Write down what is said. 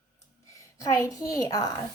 ใครที่